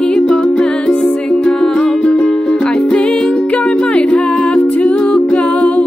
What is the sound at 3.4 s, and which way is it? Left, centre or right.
Music, left.